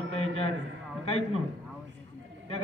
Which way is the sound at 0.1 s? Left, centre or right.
Left.